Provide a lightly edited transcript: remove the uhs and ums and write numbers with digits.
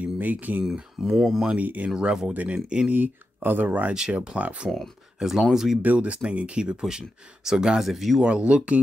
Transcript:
Making more money in Revel than in any other rideshare platform, as long as we build this thing and keep it pushing. So guys, if you are looking